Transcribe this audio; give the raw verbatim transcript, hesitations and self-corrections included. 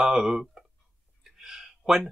When